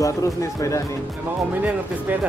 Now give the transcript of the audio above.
Terus nih sepeda nih. Emang om ini yang ngerti sepeda.